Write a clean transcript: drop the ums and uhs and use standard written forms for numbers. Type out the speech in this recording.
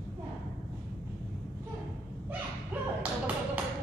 Yeah. Yeah. Yeah. Good. Go, go, go, go, go.